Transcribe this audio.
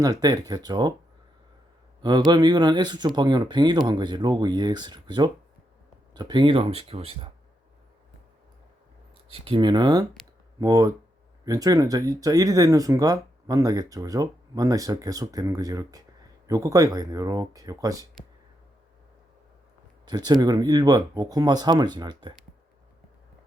때 이렇게 했죠. 그럼 이거는 x축 방향으로 평이동한 거지. 로그 2x를. 그죠? 자, 평이동 한번 시켜봅시다. 시키면은, 뭐, 왼쪽에는 자, 1이 되는 순간 만나겠죠. 그죠? 만나기 시작 계속 되는 거지. 이렇게. 요 끝까지 가겠네요. 요렇게, 요까지. 제일 처음에 그럼 1번 5,3을 지날 때.